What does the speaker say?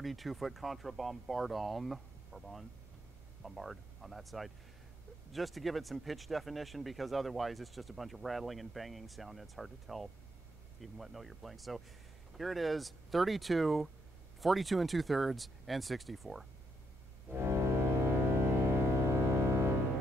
32-foot contra bombardon, bombard on that side, just to give it some pitch definition, because otherwise it's just a bunch of rattling and banging sound and it's hard to tell even what note you're playing. So here it is, 32, 42 2/3, and 64.